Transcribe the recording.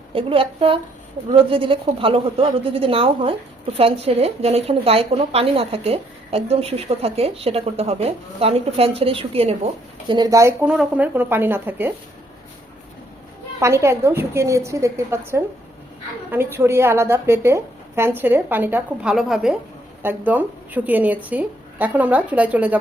এগুলো একটা রোদ্রে দিলে খুব ভালো হতো, আর রোদ্রে যদি নাও হয় একটু ফ্যান ছেড়ে, যেন এখানে গায়ে কোনো পানি না থাকে, একদম শুষ্ক থাকে, সেটা করতে হবে। তো আমি একটু ফ্যান ছেড়ে শুকিয়ে নেব, যেন এর গায়ে কোনো রকমের কোনো পানি না থাকে। পানিটা একদম শুকিয়ে নিয়েছি, দেখতে পাচ্ছেন। আমি ছড়িয়ে আলাদা প্লেটে ফ্যান ছেড়ে পানিটা খুব ভালোভাবে একদম শুকিয়ে নিয়েছি। এখন আমরা চুলায় চলে যাব।